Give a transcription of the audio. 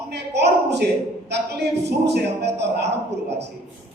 અમને કોણ પૂછે તકલીફ શું છે? અમે તો રાણપુર વાસી.